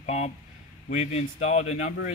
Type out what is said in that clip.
Pump. We've installed a number of